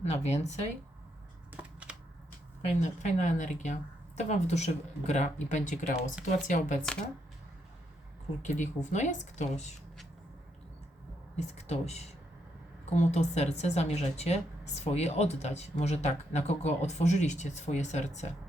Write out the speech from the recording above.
Na więcej. Fajna, fajna energia. To Wam w duszy gra i będzie grało. Sytuacja obecna. Król kielichów. No jest ktoś. Jest ktoś, komu to serce zamierzacie swoje oddać. Może tak, na kogo otworzyliście swoje serce.